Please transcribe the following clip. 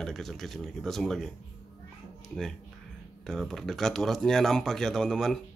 Ada kecil-kecil nih, kita zoom lagi. Nih, kita perdekat uratnya nampak ya teman-teman.